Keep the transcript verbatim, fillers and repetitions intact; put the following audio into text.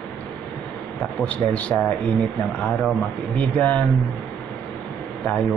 Tapos dahil sa init ng araw, mga kaibigan, tayo.